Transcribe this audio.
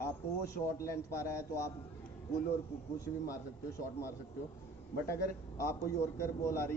आपको वो short length पा रहा है तो आप पुल और कुछ भी मार सकते हो, शॉट मार सकते हो। बट अगर आपको यॉर्कर बॉल आ रही